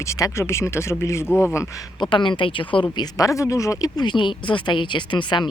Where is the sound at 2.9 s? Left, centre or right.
Left.